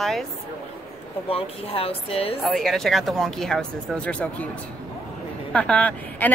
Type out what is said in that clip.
The wonky houses. Oh, you gotta check out the wonky houses. Those are so cute. And